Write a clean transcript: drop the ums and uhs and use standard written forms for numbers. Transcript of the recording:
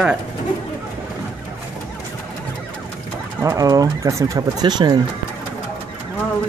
Uh-oh, got some competition. Oh, look.